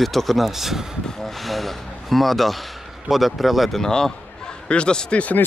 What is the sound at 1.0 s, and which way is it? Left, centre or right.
Speech, centre.